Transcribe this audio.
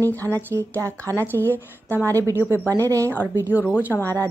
नहीं खाना चाहिए, क्या खाना चाहिए। तो हमारे वीडियो पे बने रहें और वीडियो रोज़ हमारा।